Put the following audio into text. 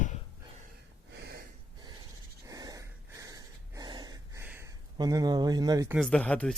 Вони навіть не здогадуються.